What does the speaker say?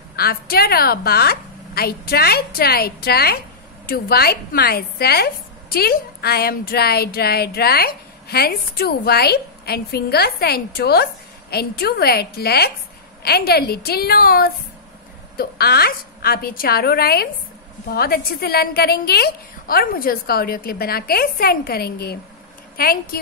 After a bath I try, try, try to wipe myself till I am dry, dry, dry. Hands to wipe and fingers and toes and two wet legs and a little nose. तो आज आप ये चारों rhymes बहुत अच्छे से learn करेंगे और मुझे उसका ऑडियो क्लिप बना के सेंड करेंगे। Thank you.